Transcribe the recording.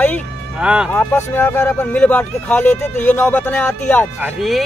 भाई। हाँ। आपस में अगर अपन मिल बांट के खा लेते तो ये नौबत नहीं आती आज। अरे।